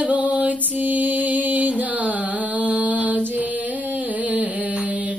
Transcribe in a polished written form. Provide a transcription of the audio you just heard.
Devojci nađe.